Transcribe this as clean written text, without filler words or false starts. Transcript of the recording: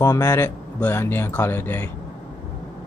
Format it, but I then call it a day.